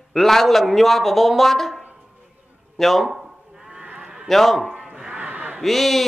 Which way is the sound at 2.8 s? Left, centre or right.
Centre.